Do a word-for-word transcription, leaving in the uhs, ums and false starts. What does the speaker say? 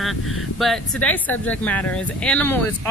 But today's subject matter is animal is